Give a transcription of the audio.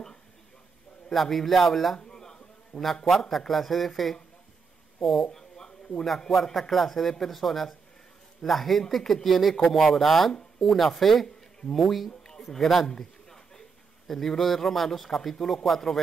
La Biblia habla una cuarta clase de fe o una cuarta clase de personas, la gente que tiene como Abraham una fe muy grande. El libro de Romanos, capítulo 4,